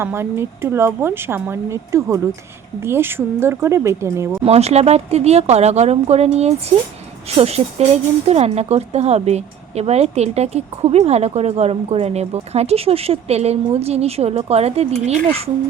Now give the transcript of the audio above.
সামান্য একটু লবণ, সামান্য একটু হলুদ দিয়ে সুন্দর করে বেটে নেব। মশলা বাটতে দিয়ে কড়া গরম করে নিয়েছি। সর্ষের তেলে কিন্তু রান্না করতে হবে। এবারে তেলটাকে খুবই ভালো করে গরম করে নেব। খাঁটি সর্ষের তেলের মূল জিনিস হলো কড়াতে দিলেই না সুন্দর।